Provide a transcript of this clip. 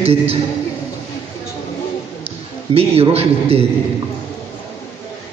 مين يروح للتاني؟